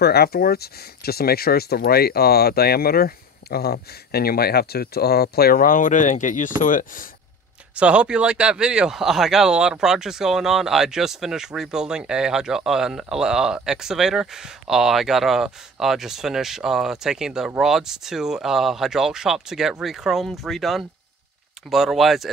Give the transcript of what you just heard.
Afterwards, just to make sure it's the right diameter, and you might have to play around with it and get used to it. So I hope you liked that video. I got a lot of projects going on. I just finished rebuilding an excavator. I gotta just finish taking the rods to a hydraulic shop to get rechromed, redone. But otherwise,